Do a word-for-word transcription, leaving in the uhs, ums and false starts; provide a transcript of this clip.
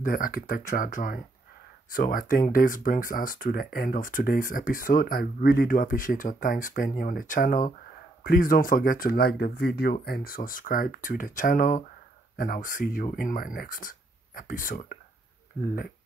the architectural drawing. So I think this brings us to the end of today's episode. I really do appreciate your time spent here on the channel. Please don't forget to like the video and subscribe to the channel, and I'll see you in my next episode. Later.